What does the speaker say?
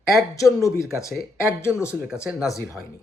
একজন নবীর কাছে, একজন রসুলের কাছে নাজিল হয়নি।